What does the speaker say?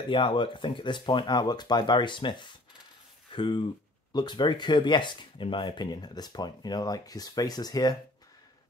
The artwork, I think at this point, artwork's by Barry Smith, who looks very Kirby-esque, in my opinion, at this point. You know, like his face is here.